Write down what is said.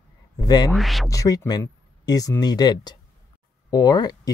Then treatment is needed. Or